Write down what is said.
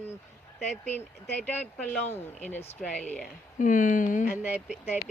They don't belong in Australia, and they